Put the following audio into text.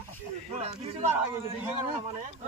YouTuber হয়ে গেছে, video করবে না মানে।